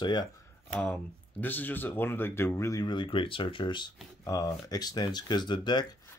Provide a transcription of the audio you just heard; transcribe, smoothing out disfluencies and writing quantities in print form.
So yeah, this is just one of like the really, really great searchers, extends, because the deck.